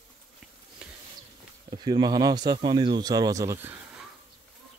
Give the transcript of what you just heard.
Firmaxona safman idu chorvachilik.